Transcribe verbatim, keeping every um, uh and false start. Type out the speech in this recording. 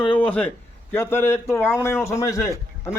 એવો છે કે અત્યારે એક તો વાવણીનો સમય છે અને.